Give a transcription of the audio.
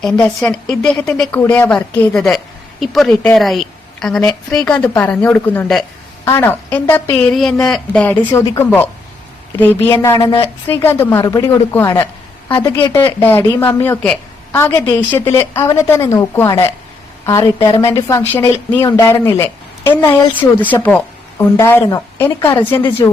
എന്റെ അച്ഛൻ ഇദ്ദേഹത്തിന്റെ കൂടെയാ വർക്ക് ചെയ്തത്, ഇപ്പൊ റിട്ടയറായി. അങ്ങനെ ശ്രീകാന്ത് പറഞ്ഞു കൊടുക്കുന്നുണ്ട്. ആണോ, എന്താ പേര് എന്ന് ഡാഡി ചോദിക്കുമ്പോ രവി എന്നാണെന്ന് ശ്രീകാന്ത് മറുപടി കൊടുക്കുവാണ്. അത് കേട്ട് ഡാഡിയും മമ്മിയൊക്കെ ആകെ ദേഷ്യത്തില് അവനെ തന്നെ നോക്കുവാണ്. ആ റിട്ടയർമെന്റ് ഫംഗ്ഷനിൽ നീ ഉണ്ടായിരുന്നില്ലേ എന്നയാൾ ചോദിച്ചപ്പോ ഉണ്ടായിരുന്നു, എനിക്ക് അർജന്റ്.